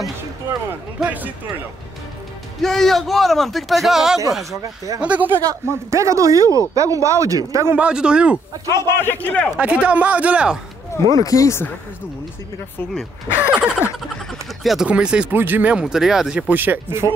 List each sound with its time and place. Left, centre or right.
1.0 s speech: right
2.6 s a man's voice: centre
4.5 s speech: right
5.0 s speech: centre
5.5 s speech: right
7.7 s speech: centre
8.7 s a man's voice: left
9.6 s speech: centre
10.9 s speech: left
13.5 s speech: centre
14.9 s speech: centre
15.3 s speech: right
15.7 s speech: centre
16.3 s speech: centre